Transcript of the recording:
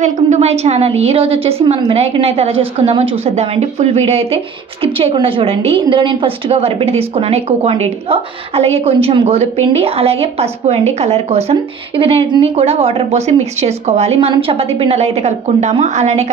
Welcome to my channel. ఈ రోజు వచ్చేసి మనం వినాయకుడిని అయితే ఎలా చేసుకుందామో చూసేద్దామండి. ఫుల్ వీడియో అయితే స్కిప్ చేయకుండా చూడండి. ఇందులో నేను ఫస్ట్గా వరిపిండి తీసుకున్నాను ఎక్కువ క్వాంటిటీలో, అలాగే కొంచెం గోధుమ పిండి, అలాగే పసుపు అండి కలర్ కోసం. ఇవన్నీ కూడా వాటర్ పోసి మిక్స్ చేసుకోవాలి. మనం చపాతీ పిండి ఎలా అయితే కలుపుకుంటామో అలానే.